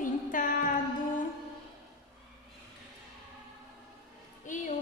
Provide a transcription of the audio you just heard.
Pintado. E o